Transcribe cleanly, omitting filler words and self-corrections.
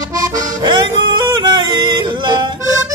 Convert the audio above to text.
En una isla.